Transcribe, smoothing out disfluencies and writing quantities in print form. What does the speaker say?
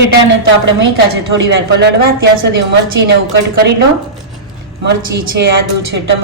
બટેટાને તો આપણે મૂક્યા છે થોડી વાર પલળવા, ત્યાં સુધી હું મરચીને એવું કટ કરી લઉં. મરચી છે, આદુ છે, ટમેટું.